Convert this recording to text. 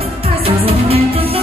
Hai saxofon.